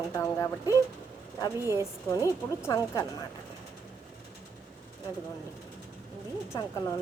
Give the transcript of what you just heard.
ఉంటాం కాబట్టి అవి వేసుకొని ఇప్పుడు చంక అనమాట. అదిగోండి, ఇది చంకలో.